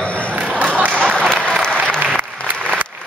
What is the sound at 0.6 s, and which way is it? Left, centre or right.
Applause, right.